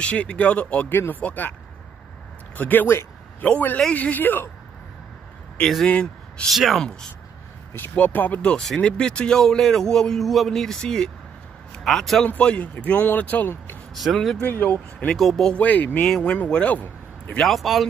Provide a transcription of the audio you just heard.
Shit together or getting the fuck out. Cause get what? Your relationship is in shambles. It's your boy Papa Duck. Send that bitch to your old lady, whoever need to see it. I tell them for you. If you don't want to tell them, send them the video, and it go both ways. Men, women, whatever. If y'all falling